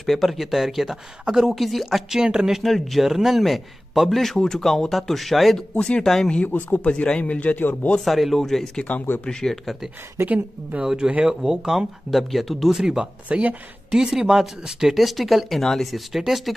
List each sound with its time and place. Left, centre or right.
0.0 s a man's voice: centre
2.6 s a man's voice: centre
5.8 s speech: centre
6.4 s speech: left
8.0 s a man's voice: centre
10.2 s a woman's voice: right
10.8 s speech: centre
12.1 s a man's voice: centre
12.7 s speech: centre
13.3 s speech: right
13.8 s a man's voice: centre